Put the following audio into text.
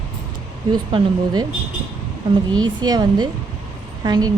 Use பண்ணும்போது நமக்கு ஈஸியாக வந்து ஹேங்கிங்.